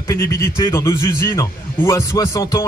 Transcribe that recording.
Pénibilité dans nos usines où à 60 ans,